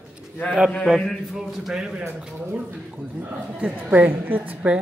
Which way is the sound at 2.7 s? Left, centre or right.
Right.